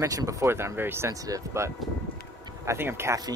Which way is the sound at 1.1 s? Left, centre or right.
Right.